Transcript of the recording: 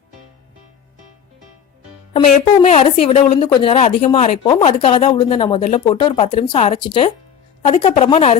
நம்ம எப்பவுமே அரிசியை விட உளுந்து கொஞ்ச நேரம் அதிகமாக அரைப்போம். அதுக்காக தான் உளுந்தை நான் முதல்ல போட்டு ஒரு 10 நிமிஷம் அரைச்சிட்டு அதுக்கப்புறமா நான்.